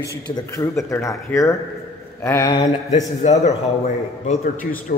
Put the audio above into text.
You to the crew, but they're not here. And this is the other hallway. Both are two-story.